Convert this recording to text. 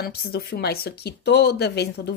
Não preciso filmar isso aqui toda vez em todo